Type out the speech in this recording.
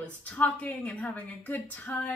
Was talking and having a good time.